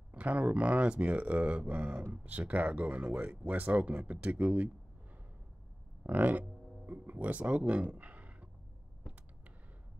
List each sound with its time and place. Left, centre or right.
0.1 s speech: right
6.0 s speech: right